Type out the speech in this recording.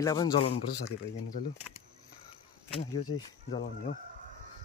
यसलाई पनि जलाउनुपर्छ साथीभाइ, हेर्नु त लु होइन, यो चाहिँ जलाउने हो।